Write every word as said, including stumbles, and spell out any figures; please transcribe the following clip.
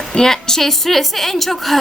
Yani şey süresi en çok.